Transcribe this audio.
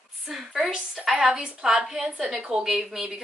First, I have these plaid pants that Nicole gave me because